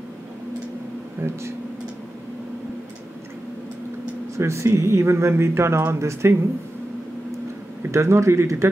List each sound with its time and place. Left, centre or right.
1.2 s speech: right
4.4 s speech: right
7.9 s speech: right